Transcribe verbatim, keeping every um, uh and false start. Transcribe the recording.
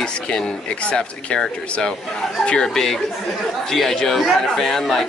Can accept a character. So if you're a big G I. Joe kind of fan, like